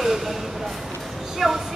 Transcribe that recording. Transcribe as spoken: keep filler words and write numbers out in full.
相。